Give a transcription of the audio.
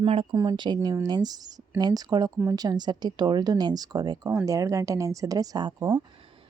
ಮಾಡೋಕ್ಕೂ ಮುಂಚೆ ನೀವು ನೆನೆಸ್ಕೊಳ್ಳೋಕ್ಕೂ ಮುಂಚೆ ಒಂದು ಸರ್ತಿ ತೊಳೆದು ನೆನೆಸ್ಕೋಬೇಕು. ಒಂದು 2 ಗಂಟೆ ನೆನೆಸಿದ್ರೆ ಸಾಕು.